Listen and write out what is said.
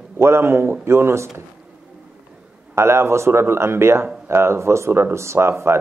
Wo le mu Yunus ti. Ala ye a fo Suratul Anbiya, a ye a fo Suratul Safat.